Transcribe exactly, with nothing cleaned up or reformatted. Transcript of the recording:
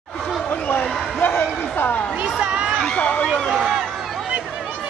Picture on one. Yay, Lisa! Lisa! Lisa, on one. Oh my God!